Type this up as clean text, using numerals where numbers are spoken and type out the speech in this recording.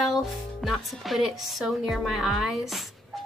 Not to put it so near my eyes.